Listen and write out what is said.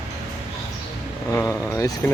স্ক্রিনে।